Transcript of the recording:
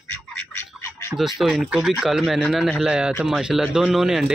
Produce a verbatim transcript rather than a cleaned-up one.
दोस्तों, इनको भी कल मैंने ना नहलाया था, माशाल्लाह दोनों ने अंडे।